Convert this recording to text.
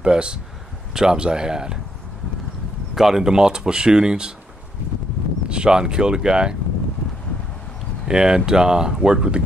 Best jobs I had. Got into multiple shootings, shot and killed a guy, and worked with the